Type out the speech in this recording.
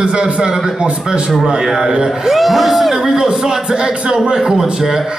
Deserves something a bit more special right now, yeah? Recently we got signed to XL Records, yeah?